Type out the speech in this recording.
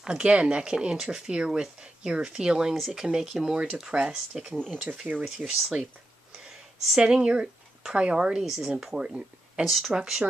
Again, that can interfere with your feelings. It can make you more depressed. It can interfere with your sleep. Setting your priorities is important, and structuring.